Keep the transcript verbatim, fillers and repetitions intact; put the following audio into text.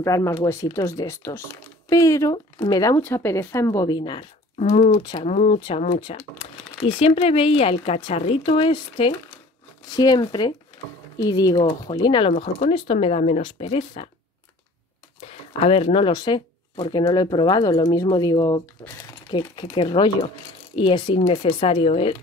Comprar más huesitos de estos, pero me da mucha pereza embobinar, mucha, mucha, mucha. Y siempre veía el cacharrito este, siempre, y digo, jolín, a lo mejor con esto me da menos pereza. A ver, no lo sé, porque no lo he probado. Lo mismo digo, qué, qué, qué rollo, y es innecesario, ¿eh?